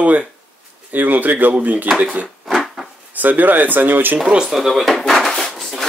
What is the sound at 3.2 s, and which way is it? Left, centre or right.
Speech, right.